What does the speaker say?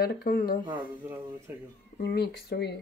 Miarką, no. A, do tego. I miksuj.